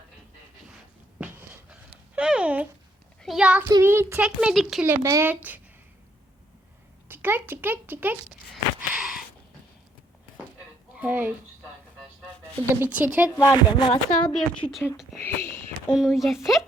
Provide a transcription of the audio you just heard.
Ya seni hiç çekmedik kelebek. Çıkart çıkart çıkart. Hey. Burada bir çiçek var. Devasa bir çiçek. Onu yesek.